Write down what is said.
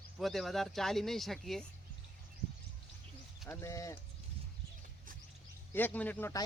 પોતે વધારે ચાલી નહીં શકીએ અને 1 મિનિટનો ટાઈમ.